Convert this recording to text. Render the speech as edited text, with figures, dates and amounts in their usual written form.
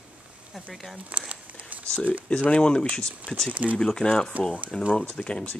ever again. So is there anyone that we should particularly be looking out for in the run-up to the games that